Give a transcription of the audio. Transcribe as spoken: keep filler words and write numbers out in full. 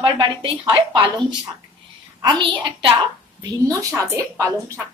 বাড়িতেই হয় পালং শাক। আমি একটা ভিন্ন স্বাদের পালং শাক।